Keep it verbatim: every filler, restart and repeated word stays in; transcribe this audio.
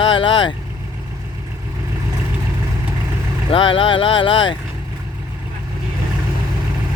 เลย เลยเลยเลยเลย.